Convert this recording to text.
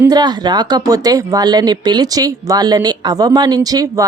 ఇంద్ర రాకపోతే వాళ్ళని పిలిచి వాళ్ళని అవమానించి.